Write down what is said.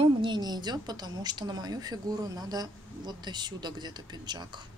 Но мне не идет, потому что на мою фигуру надо вот до сюда где-то пиджак.